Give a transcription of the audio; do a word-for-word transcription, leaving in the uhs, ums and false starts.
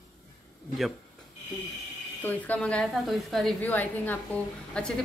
Yup. तो इसका मंगाया था, तो इसका review I think आपको अच्छे से।